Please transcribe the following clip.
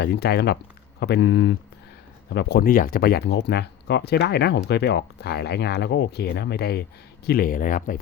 ตัดสินใจสำหรับเขาเป็น สำหรับคนที่อยากจะประหยัดงบนะ ก็ใช้ได้นะ ผมเคยไปออกถ่ายหลายงานแล้วก็โอเคนะ ไม่ได้ขี้เหร่เลยครับ